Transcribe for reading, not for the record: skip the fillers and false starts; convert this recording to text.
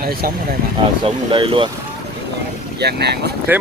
Đây, sống ở đây mà. À, sống ở đây luôn. Gian nan quá. Thế.